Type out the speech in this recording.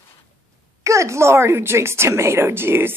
Good Lord, who drinks tomato juice?